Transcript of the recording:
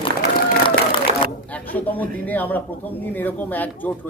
100তম দিনে আমরা প্রথম দিন এরকম একজোট।